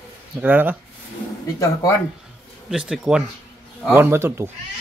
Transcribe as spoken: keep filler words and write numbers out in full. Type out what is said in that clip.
Nakilala ka? Dito sa kuan. District one. Oh. one ba ito? two?